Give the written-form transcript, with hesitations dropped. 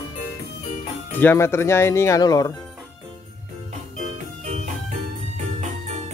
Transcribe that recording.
Diameternya ini nganu lur.